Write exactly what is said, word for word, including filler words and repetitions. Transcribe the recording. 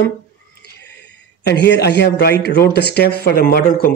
And here I have write, wrote the steps for the modern combustion.